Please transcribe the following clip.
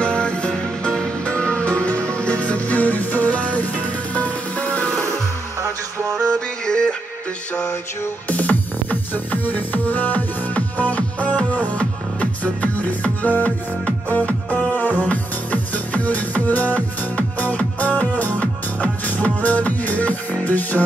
It's a beautiful life. I just wanna be here beside you. It's a beautiful life. Oh, oh. It's a beautiful life. Oh, oh. It's a beautiful life. Oh, oh. I just wanna be here beside.